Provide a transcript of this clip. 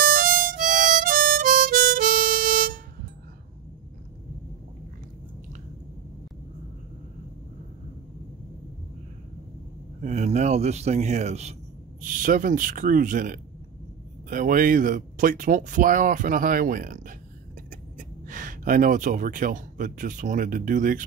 And now this thing has 7 screws in it. That way the plates won't fly off in a high wind. I know it's overkill, but just wanted to do the experiment.